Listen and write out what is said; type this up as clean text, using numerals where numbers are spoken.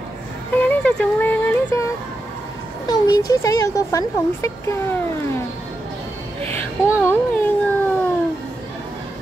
哎呀，呢隻仲靚啊！呢隻個面珠仔有個粉紅色㗎，哇，好靚啊！